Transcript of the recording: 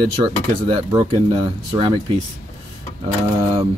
Dead short because of that broken ceramic piece.